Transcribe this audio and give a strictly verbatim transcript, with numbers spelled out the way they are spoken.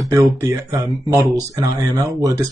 Build the um, models in our A M L were